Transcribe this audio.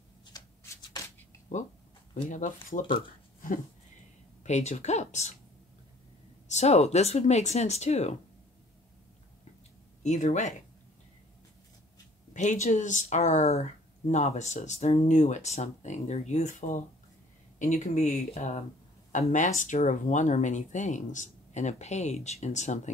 Well, we have a flipper. Page of Cups. So this would make sense too. Either way. Pages are novices. They're new at something. They're youthful. And you can be a master of one or many things and a page in something.